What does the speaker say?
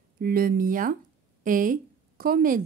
Le mien est comédien.